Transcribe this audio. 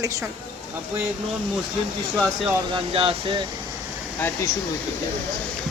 Collection. আপু, এগুলো মুসলিম tissue আছে, অর্গানজা আছে, হ্যাঁ, টিস্যুর ভিতরে।